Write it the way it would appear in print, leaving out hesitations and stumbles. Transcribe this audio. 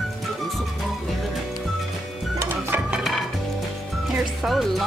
Usok ko ila. You're so long.